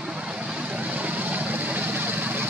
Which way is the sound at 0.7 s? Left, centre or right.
Right.